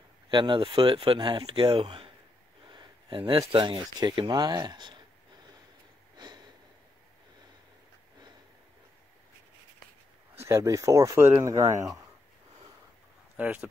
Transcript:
Got another foot, foot and a half to go. And this thing is kicking my ass. It's got to be 4 foot in the ground. There's the